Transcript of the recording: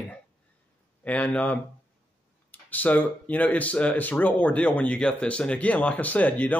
And so, you know, it's a real ordeal when you get this. And again, like I said, you don't